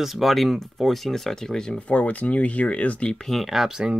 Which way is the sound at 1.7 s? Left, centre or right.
Left.